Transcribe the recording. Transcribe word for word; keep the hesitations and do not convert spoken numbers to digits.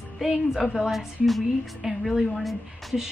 Things over the last few weeks and really wanted to